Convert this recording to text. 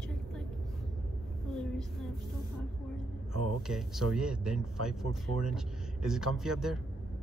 Checked like really recently. I'm still 5'4", I think. Oh, okay. So yeah, then 5 foot 4 inch. Is it comfy up there?